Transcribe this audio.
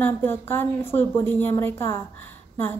Menampilkan full bodinya mereka. Nah,